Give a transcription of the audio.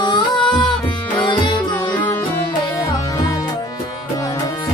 দোলে মন দোলে অকারণে।